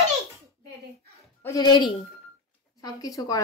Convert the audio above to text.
ওই যে রেডি সবকিছু করা।